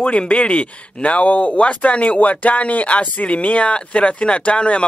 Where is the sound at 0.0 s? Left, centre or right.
Left.